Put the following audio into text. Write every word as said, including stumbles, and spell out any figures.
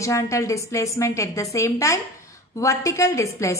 Horizontal displacement at the same time vertical displacement.